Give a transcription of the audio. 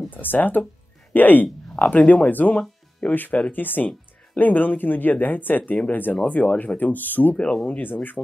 Tá certo? E aí, aprendeu mais uma? Eu espero que sim. Lembrando que no dia 10 de setembro, às 19 horas, vai ter o super aulão de exames.